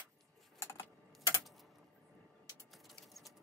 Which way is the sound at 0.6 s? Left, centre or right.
Left.